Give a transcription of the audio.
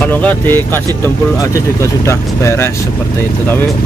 Kalau enggak dikasih dempul aja juga sudah beres seperti itu. Tapi